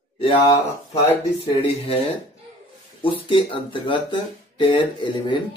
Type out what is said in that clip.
या 5D श्रेणी है उसके अंतर्गत 10 एलिमेंट।